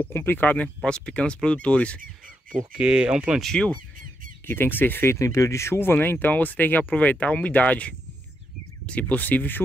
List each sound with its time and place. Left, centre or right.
0.1 s speech: left
0.8 s speech: centre
2.7 s speech: centre
4.5 s speech: left
5.1 s speech: left